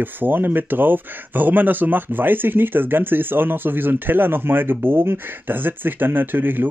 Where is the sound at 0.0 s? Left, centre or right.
Right.